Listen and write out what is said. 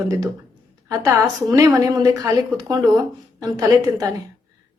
ಬಂದಿದ್ದು. ಆತ ಸುಮ್ಮನೆ ಮನೆ ಮುಂದೆ ಖಾಲಿ ಕೂತ್ಕೊಂಡು ನನ್ನ ತಲೆ ತಿಂತಾನೆ.